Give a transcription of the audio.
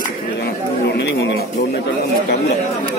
जाना, लोड़ने नहीं होने देना, लोड़ने चढ़ना मौका पूरा।